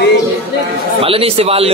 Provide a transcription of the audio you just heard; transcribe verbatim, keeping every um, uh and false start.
បាទ ឥឡូវនេះសេវា។